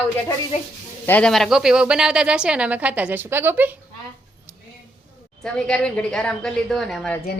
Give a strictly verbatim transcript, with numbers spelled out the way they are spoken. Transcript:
ત્યાં ઠરી જાય. તો તમારા ગોપી બહુ બનાવતા જશે અને અમે ખાતા જશું. કા ગોપી? જમી કરવીને ઘડીક આરામ કરી લીધો અને અમારા જેને.